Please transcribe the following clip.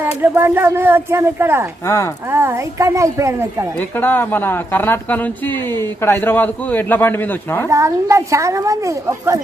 ఎడ్ల బండ్ల మీద వచ్చాము ఇక్కడ. ఇక్కడనే అయిపోయాము ఇక్కడ. ఇక్కడ మన కర్ణాటక నుంచి ఇక్కడ హైదరాబాద్ కు ఎడ్ల బండి మీద వచ్చినా? అందరు చాలా మంది ఒక్క.